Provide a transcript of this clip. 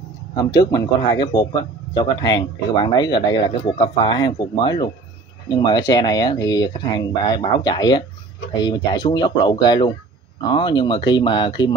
Hôm trước mình có thay cái phuộc á cho khách hàng thì các bạn thấy là đây là cái phuộc Caffa hay phuộc mới luôn. Nhưng mà cái xe này á, thì khách hàng bảo chạy á, thì mình chạy xuống dốc là ok luôn đó. Nhưng mà khi mà.